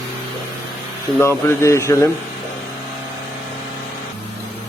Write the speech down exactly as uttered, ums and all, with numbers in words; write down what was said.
Şimdi ampulü değişelim.